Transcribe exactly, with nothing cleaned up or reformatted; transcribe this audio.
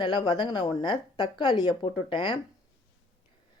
நல்லா வதங்கின உடனே தக்காளியை போட்டுட்டேன்.